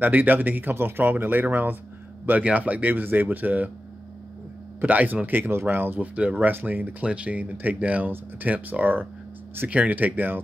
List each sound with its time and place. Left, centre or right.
0.0 s speech: right
4.7 s speech: right